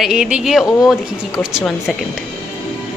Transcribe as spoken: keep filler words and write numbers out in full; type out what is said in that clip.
এদিকে ও দেখি কি করছে, ওয়ান সেকেন্ড।